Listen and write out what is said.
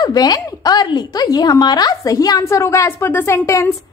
When early. तो ये हमारा सही आंसर होगा as per the sentence.